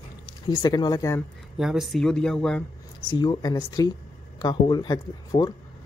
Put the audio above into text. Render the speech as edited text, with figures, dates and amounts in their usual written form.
ये सेकंड वाला क्या है, यहाँ पे CO दिया हुआ है, CONH3 का होल 4।